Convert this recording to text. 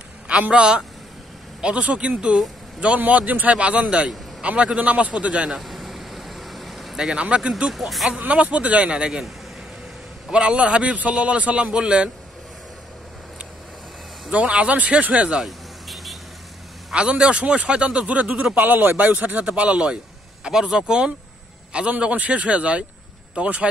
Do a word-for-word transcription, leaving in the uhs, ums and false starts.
আমরা অথচ কিন্তু যখন মুয়াজ্জিম সাহেব আজান দেয় আমরা কিন্তু নামাজ পড়তে যাই না। দেখেন, আমরা কিন্তু নামাজ পড়তে যাই না। দেখেন, আবার আল্লাহর হাবিব সাল্লাল্লাহু আলাইহি সাল্লাম বললেন, যখন আজান শেষ হয়ে যায়, আজান দেওয়ার সময় শয়তান তো দূরে দূরে পালালয়, বায়ুর সাথে সাথে পালালয়। আবার যখন আজান যখন শেষ হয়ে যায় তখন।